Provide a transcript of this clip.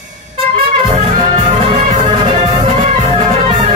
(no speech)